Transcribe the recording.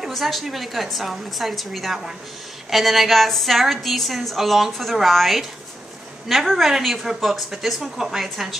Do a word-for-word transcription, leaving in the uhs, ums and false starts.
It was actually really good, so I'm excited to read that one. And then I got Sarah Deason's Along for the Ride. Never read any of her books, but this one caught my attention.